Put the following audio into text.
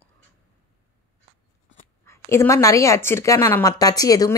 இது மாதிரி நிறைய அச்சு இருக்குது. ஆனால் நான் மற்ற அச்சு எதுவுமே